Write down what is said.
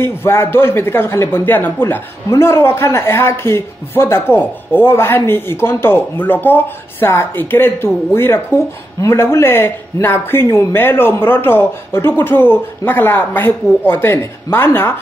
Va 2 meticais okhanle Bom Dia Nampula, munoorwa waakhala ehakhi Vodacom owoovahani ikonto 10 sa ekreditu wira khu mulavule na akhwinyu meelo, murottho, ottukutthu nakhala mahiku othene. Maana.